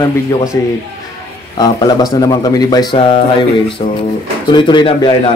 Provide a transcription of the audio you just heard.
Ng video kasi palabas na naman kami ni Vice sa highway. So tuloy-tuloy na ang biyahe namin.